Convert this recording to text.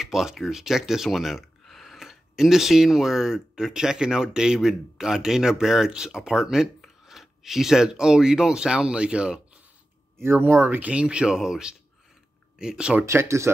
Ghostbusters. Check this one out. In the scene where they're checking out Dana Barrett's apartment, she says, "Oh, you don't sound like a... You're more of a game show host." So check this out.